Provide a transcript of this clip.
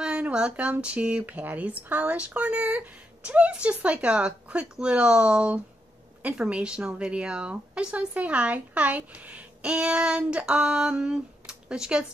Welcome to Patty's Polish Corner. Today's just like a quick little informational video. I just want to say hi, and let's get